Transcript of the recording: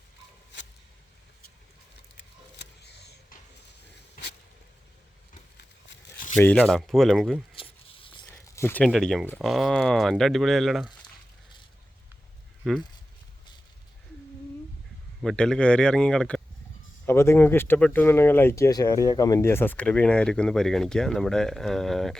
വെയിലാടാ, പോവല്ലേ നമുക്ക്? ഉച്ച കഴിഞ്ഞിട്ട് അടിക്കാം നമുക്ക്. ആ, എന്റെ അടിപൊളിയല്ലടാ. വീട്ടിൽ കയറി ഇറങ്ങി കിടക്കുക. അപ്പോൾ നിങ്ങൾക്ക് ഇഷ്ടപ്പെട്ടു എന്നുണ്ടെങ്കിൽ ലൈക്ക് ചെയ്യുക, ഷെയർ ചെയ്യുക, കമൻറ്റ് ചെയ്യുക, സബ്സ്ക്രൈബ് ചെയ്യണ കാര്യമൊക്കെ ഒന്ന് പരിഗണിക്കുക. നമ്മുടെ.